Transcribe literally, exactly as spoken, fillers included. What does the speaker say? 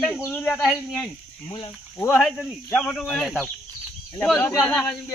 ગોળું લેતા હે નહીં. હું લાવ. ઓ હે જલ્દી જા ફટો. લેતા આવું. એટલે.